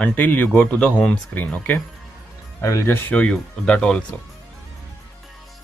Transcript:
Until you go to the home screen. Okay, I will just show you that also.